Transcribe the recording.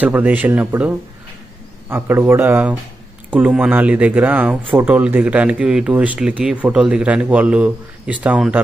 ప్రదేశ్ వెళ్ళినప్పుడు అక్కడ కూడా కులు మనాలి దగ్గర ఫోటోలు దిగటానికి, టూరిస్టులకి ఫోటోలు దిగటానికి వాళ్ళు ఇస్తూ ఉంటారు.